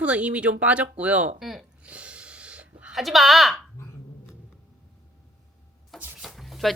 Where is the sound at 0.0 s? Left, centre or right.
Centre.